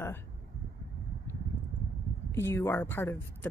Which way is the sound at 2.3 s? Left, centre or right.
Centre.